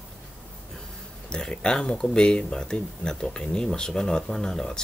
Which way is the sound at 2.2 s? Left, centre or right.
Centre.